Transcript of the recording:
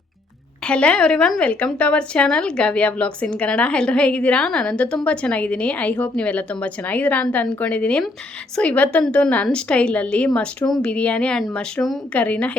Hello everyone, welcome to our channel Gavya Vlogs in Kannada. ಎಲ್ಲರೂ ಹೇಗಿದ್ದೀರಾ? ನಾನಂತೂ ತುಂಬ ಚೆನ್ನಾಗಿದ್ದೀನಿ. I hope ನೀವೆಲ್ಲ ತುಂಬ ಚೆನ್ನಾಗಿದ್ದೀರಾ ಅಂತ ಅಂದ್ಕೊಂಡಿದ್ದೀನಿ. ಸೊ ಇವತ್ತಂತೂ ನನ್ನ ಸ್ಟೈಲಲ್ಲಿ mushroom biryani and mushroom ಕರಿನ.